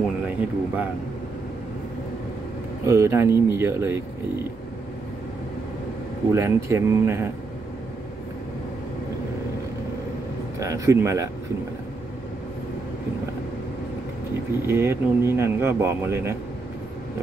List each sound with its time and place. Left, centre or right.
0.3 s speech: centre
2.9 s speech: centre
6.3 s speech: centre
10.6 s speech: centre
14.7 s speech: centre